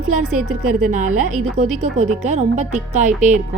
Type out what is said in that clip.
Cornflour சேர்த்துருக்கிறதுனால இது கொதிக்க கொதிக்க ரொம்ப திக்காயிட்டே இருக்கும்.